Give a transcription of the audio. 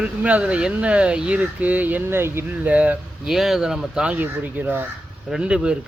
அதில் என்ன இருக்குது, என்ன இல்லை, ஏன் இதை நம்ம தாங்கி பிடிக்கிறோம், ரெண்டு பேருக்கு.